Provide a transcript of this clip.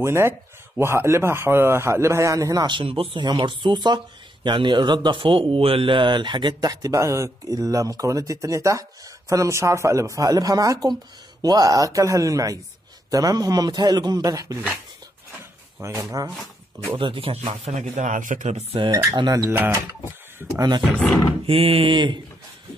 المكونات وهقلبها هقلبها يعني هنا عشان بص هي مرصوصه، يعني الردة فوق والحاجات تحت بقى، المكونات التانية تحت، فأنا مش هعرف اقلبها، فهقلبها معاكم واكلها للمعيز. تمام. هما متهيألي جم امبارح بالليل. يا جماعة الأوضة دي كانت معفنه جدا على فكرة، بس أنا كان هي.